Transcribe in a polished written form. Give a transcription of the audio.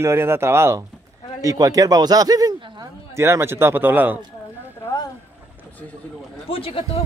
Lo anda trabado. Y cualquier babosada, fin, fin, tirar machetadas para todos lados. Puchica, estuvo.